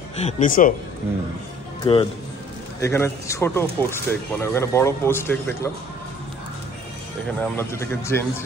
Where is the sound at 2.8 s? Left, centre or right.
Centre.